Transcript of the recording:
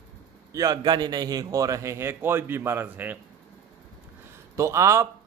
या गने नहीं हो रहे हैं, कोई भी मर्ज़ है, तो आप।